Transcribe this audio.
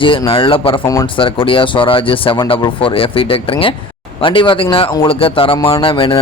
நல்ல பர்ஃபார்மன்ஸ் தரக்கூடிய ஸ்வராஜ் 744 FE டிராக்டருங்க. வண்டி பார்த்தீங்கன்னா உங்களுக்கு தரமான.